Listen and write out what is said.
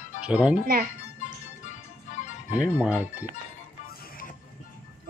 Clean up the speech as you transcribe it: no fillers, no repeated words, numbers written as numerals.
Suaranya? Nah. Ini mati.